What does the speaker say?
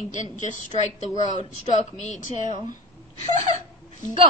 Didn't just strike the road, it struck me too. Go.